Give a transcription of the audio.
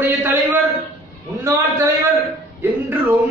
தலைவர், முன்னாள் தலைவர் என்று.